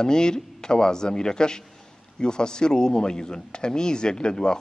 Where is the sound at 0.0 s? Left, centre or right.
Centre.